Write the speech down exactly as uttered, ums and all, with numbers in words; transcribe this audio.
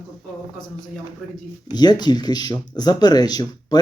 Вказану заяву про відвід. Я тільки що заперечив.